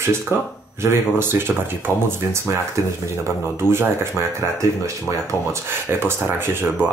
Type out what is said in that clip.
Wszystko, żeby jej po prostu jeszcze bardziej pomóc, więc moja aktywność będzie na pewno duża, jakaś moja kreatywność, moja pomoc, postaram się, żeby była.